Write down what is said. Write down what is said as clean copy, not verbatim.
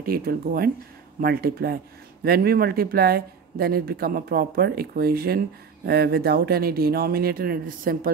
It will go and multiply. When we multiply, then it become a proper equation without any denominator. It is simple.